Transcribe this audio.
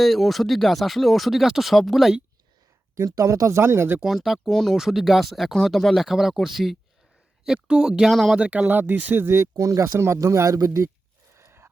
ঔষধি গাছ, আসলে ঔষধি গাছ তো সবগুলাই, কিন্তু আমরা তা জানি না যে কোনটা কোন ঔষধি গাছ। এখন হয়তো আমরা লেখাপড়া করছি, একটু জ্ঞান আমাদেরকে আল্লাহ দিছে যে কোন গাছের মাধ্যমে আয়ুর্বেদিক।